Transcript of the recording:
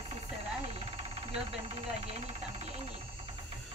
Así será y Dios bendiga a Jenny también. Y